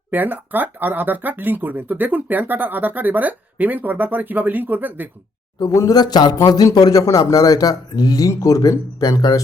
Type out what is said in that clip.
Pan card আর আধার card link করবেন। তো দেখুন, প্যান কার্ড আর আধার কার্ড এবারে পেমেন্ট করবার পরে কীভাবে লিঙ্ক করবেন দেখুন। তো বন্ধুরা, 4-5 দিন পরে যখন আপনারা এটা লিঙ্ক করবেন প্যান কার্ডের।